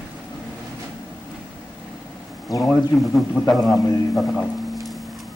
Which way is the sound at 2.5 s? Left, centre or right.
Centre.